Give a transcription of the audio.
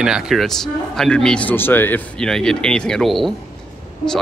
Inaccurate, 100 meters or so if you get anything at all. So